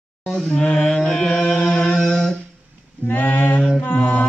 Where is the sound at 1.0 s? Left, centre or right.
Centre.